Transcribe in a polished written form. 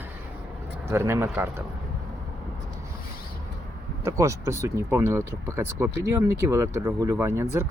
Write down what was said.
Дверними картами. Також присутній повний електропакет склопідйомників, електрорегулювання дзеркал.